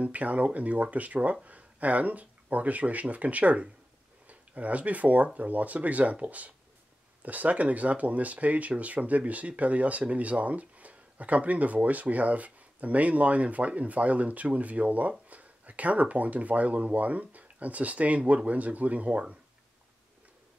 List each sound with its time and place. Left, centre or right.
0.0 s speech: right